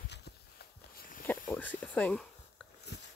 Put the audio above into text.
Can't really see a thing.